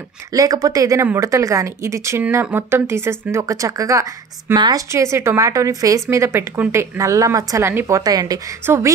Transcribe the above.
లేకపోతే ఏదైనా ముడతలు కానీ ఇది చిన్న మొత్తం తీసేస్తుంది. ఒక చక్కగా స్మాష్ చేసి టొమాటోని ఫేస్ మీద పెట్టుకుంటే నల్ల మచ్చలన్నీ పోతాయండి. సో.